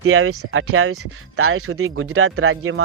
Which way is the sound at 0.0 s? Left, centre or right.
Right.